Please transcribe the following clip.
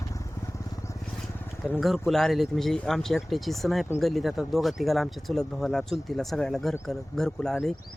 कारण घरकुल आलेले आहेत, म्हणजे आमच्या एकट्याचीच नाही, पण गल्लीत आता दोघा तिघाला, आमच्या चुलत भावाला, चुलतीला, सगळ्याला घरकुल आले.